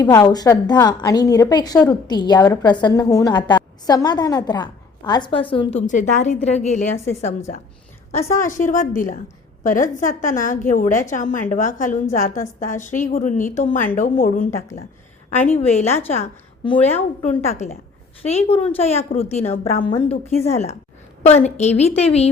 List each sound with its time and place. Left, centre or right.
0.0 s a woman's voice: centre